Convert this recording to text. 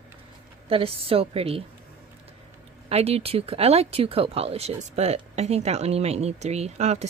That is so pretty. I like two coat polishes, but I think that one you might need three. I'll have to